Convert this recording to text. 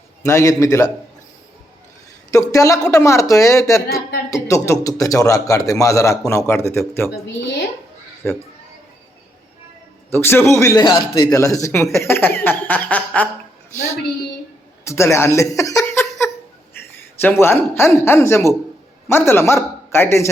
नाही घेत मी तिला. तो त्याला कुठं मारतोय त्या? राग काढते. तो तो तो त्याच्यावर राग काढते. माझा राग कुणावर काढते? तो तो बबी. तो शंभू बी लय आणतोय त्याला. बबडी. तू त्याला आणले. शंभू, आण हन हन शंभू, मार त्याला, मार. काय टेन्शन.